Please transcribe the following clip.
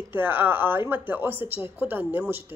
A imate osjećaj ko da ne možete.